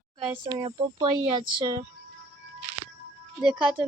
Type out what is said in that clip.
Guys, અહીંયા પપૈયા છે, દેખાતું.